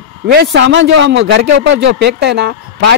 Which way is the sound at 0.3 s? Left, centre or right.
Right.